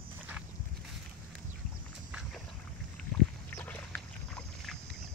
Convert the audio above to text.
(no speech)